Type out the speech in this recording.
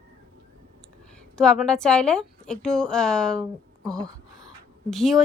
তো আপনারা চাইলে একটু ঘিও।